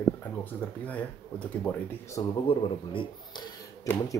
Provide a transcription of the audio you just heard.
Unboxing terpisah ya untuk keyboard ini. Sebelumnya gue udah baru beli, cuman.